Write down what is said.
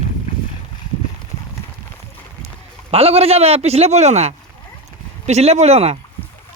ভালো করে যাবে, পিছলে পড়ো না, পিছলে পড়ো না।